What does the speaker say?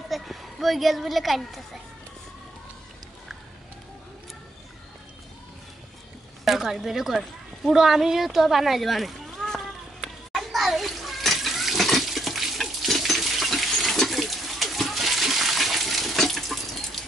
বই গেছ বলে কাঁদতেছে। কর বেরো কর, পুরো আমি যেহেতু বানাই দেবানে।